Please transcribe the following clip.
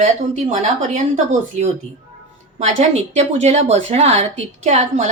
डोळ्यातून ती मनापर्यंत पोचली होती. माझ्या नित्यपूजेला बसणार तितक्यात मला.